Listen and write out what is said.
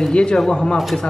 ये जो है वो हम आपके साथ।